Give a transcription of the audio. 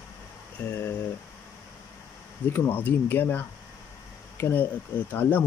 ذكر عظيم جامع كان تعلمه.